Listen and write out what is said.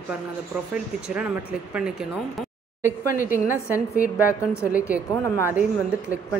பாருங்கள், அந்த ப்ரொஃபைல் பிக்சரை நம்ம கிளிக் பண்ணிக்கணும். கிளிக் பண்ணிட்டிங்கன்னா சென்ட் ஃபீட்பேக்குன்னு சொல்லி கேட்கும். நம்ம அதையும் வந்து கிளிக் பண்ணி.